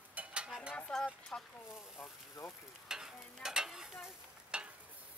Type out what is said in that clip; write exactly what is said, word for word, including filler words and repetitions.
Carne asada taco. Okie dokie. And napkins, guys?